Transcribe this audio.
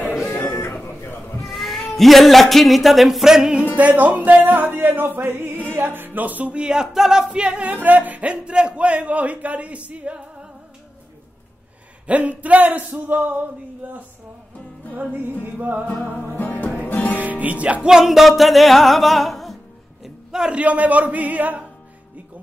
Y en la esquinita de enfrente, donde nadie nos veía, nos subía hasta la fiebre entre juegos y caricias, entre el sudor y la saliva. Y ya cuando te dejaba, en barrio me volvía. Y con